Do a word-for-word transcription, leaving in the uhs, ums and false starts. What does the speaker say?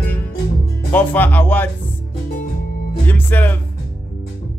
B O F A Awards himself.